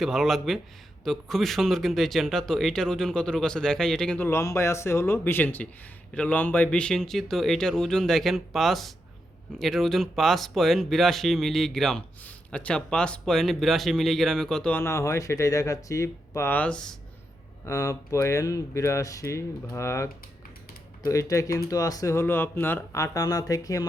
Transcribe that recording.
ভালো লাগবে। তো খুবই সুন্দর কিন্তু এই চেনটা। তো এইটার ওজন কতটুকু আছে দেখাই। এটা কিন্তু লম্বায় আছে হলো 20 ইঞ্চি, এটা লম্বায় 20 ইঞ্চি। তো এটার ওজন দেখেন এটার ওজন 5.82 মিলিগ্রাম। আচ্ছা, 5.82 মিলিগ্রামে কত আনা হয় সেটাই দেখাচ্ছি। 5.82 ভাগ, তো এটা কিন্তু আছে হলো আপনার 8 আনা থেকে।